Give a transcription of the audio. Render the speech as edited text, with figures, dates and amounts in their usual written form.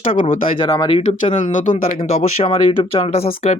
করব। তাই যারা আমার ইউটিউব চ্যানেল নতুন, তারা কিন্তু অবশ্যই আমার ইউটিউব চ্যানেলটা সাবস্ক্রাইব।